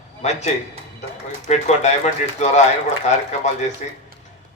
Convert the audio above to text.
మంచి పెట్టుకో diamond it's ద్వారా ఆయన కూడా కార్యక్రమాలు చేసి.